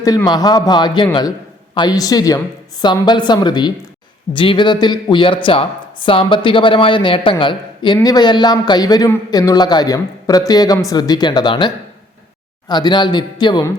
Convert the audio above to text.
മഹാഭാഗ്യങ്ങൾ, ഐശ്വര്യം, സമ്പൽ സമൃദ്ധി, ജീവിതത്തിൽ ഉയർച്ച, സാമ്പത്തികപരമായ നേട്ടങ്ങൾ എന്നിവയെല്ലാം കൈവരും എന്നുള്ള കാര്യം പ്രത്യേകം ശ്രദ്ധിക്കേണ്ടതാണ്. അതിനാൽ നിത്യവും